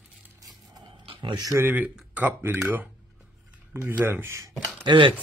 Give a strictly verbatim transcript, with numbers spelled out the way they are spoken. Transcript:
Ha, şöyle bir kap veriyor. Bu güzelmiş. Evet.